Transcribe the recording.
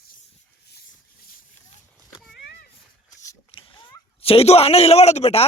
చైతు అన్న నిలబడద్దు బేటా.